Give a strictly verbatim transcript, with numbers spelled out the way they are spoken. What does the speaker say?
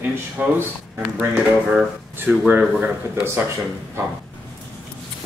inch hose and bring it over to where we're gonna put the suction pump.